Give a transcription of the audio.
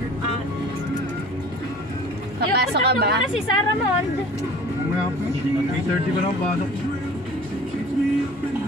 Papasok ka ba? Muna si Sarah Mond. Mamaya pa. 8:30 pa lang pasok.